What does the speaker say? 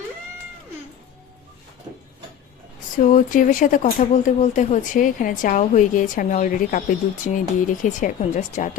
So ত্রিবের সাথে কথা বলতে বলতে হচ্ছে এখানে চাও হয়ে গিয়েছে। আমি অলরেডি কাপে দুধ চিনি দিয়ে রেখেছি, এখন জাস্ট চাটা।